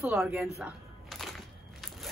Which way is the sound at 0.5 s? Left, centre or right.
Centre.